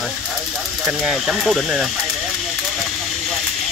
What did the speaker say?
Canh ngay chấm cố định này nè.